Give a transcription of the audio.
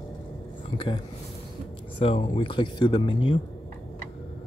Okay, so we click through the menu.